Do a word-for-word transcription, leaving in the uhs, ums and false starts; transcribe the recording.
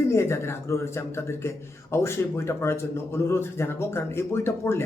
নিয়ে যাদের আগ্রহ রয়েছে, আমি তাদেরকে অবশ্যই এই বইটা পড়ার জন্য অনুরোধ জানাবো, কারণ এই বইটা পড়লে।